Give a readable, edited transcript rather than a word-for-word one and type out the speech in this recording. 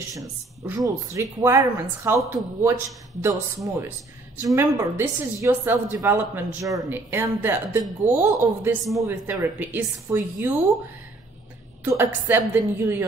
Rules, requirements, how to watch those movies. So remember, this is your self-development journey, and the goal of this movie therapy is for you to accept the new.